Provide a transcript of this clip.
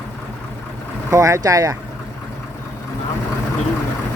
ท่อหายใจอ่ะ น้ำไม่รู้เลย